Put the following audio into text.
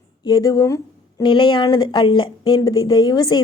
எதுவும் நிலையானது அல்ல என்பதை தயவு செய்து.